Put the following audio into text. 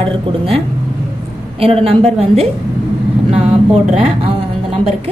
Order கொடுங்க. என்னோடய number வந்து நான் போடுறேன். அந்த நம்பருக்கு.